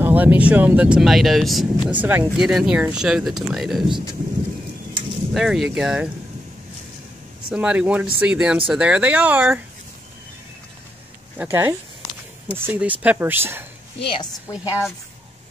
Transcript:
Oh, let me show them the tomatoes. Let's see if I can get in here and show the tomatoes. There you go. Somebody wanted to see them, so there they are. Okay, let's see these peppers. Yes, we have.